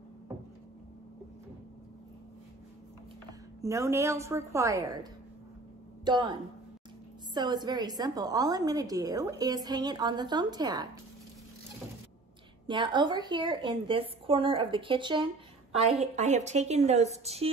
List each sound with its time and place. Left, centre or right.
3.6 s a woman's voice: centre
6.0 s speech: centre
7.3 s a woman's voice: centre
12.6 s a woman's voice: centre